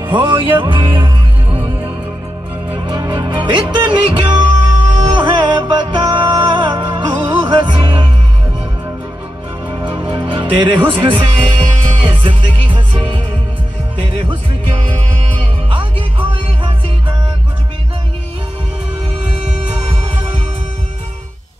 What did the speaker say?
हो यकीन इतनी क्यों है बता तू हसी, तेरे हुस्न से जिंदगी हसी, तेरे हुस्न के आगे कोई हसीना कुछ भी नहीं।